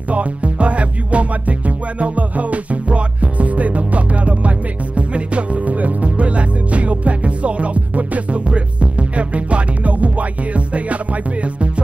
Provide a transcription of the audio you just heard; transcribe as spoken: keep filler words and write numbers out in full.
Thought I have you on my dick, you and all the hoes you brought. So stay the fuck out of my mix. Many tons of flips. Relax and chill, packing sawed-offs with pistol grips. Everybody know who I is. Stay out of my biz.